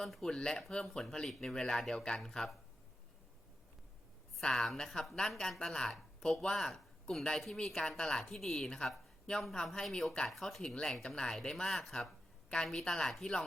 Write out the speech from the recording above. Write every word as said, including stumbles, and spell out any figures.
ต้นทุนและเพิ่มผลผลิตในเวลาเดียวกันครับ สามนะครับด้านการตลาดพบว่ากลุ่มใดที่มีการตลาดที่ดีนะครับ ย่อมทำให้มีโอกาสเข้าถึงแหล่งจำหน่ายได้มากครับ การมีตลาดที่รอง